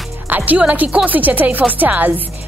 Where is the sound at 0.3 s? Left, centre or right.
Right.